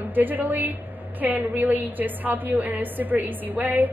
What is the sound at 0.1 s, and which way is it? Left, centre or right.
A woman's voice, right.